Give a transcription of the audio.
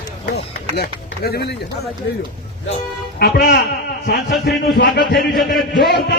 આપણા સાંસદશ્રીનું સ્વાગત થઈ રહ્યું છે ત્યારે જોરદાર.